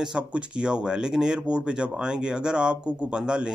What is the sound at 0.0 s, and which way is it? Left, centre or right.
Speech, centre.